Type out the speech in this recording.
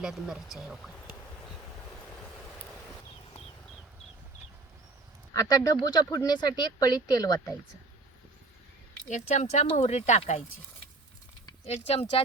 मिरच्या हो का. आता ढबूच्या फोडणीसाठी एक पळी तेल वतायचं, एक चमचा मोहरी टाकायची, एक चमचा.